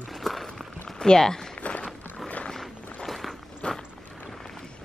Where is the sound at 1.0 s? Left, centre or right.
Centre.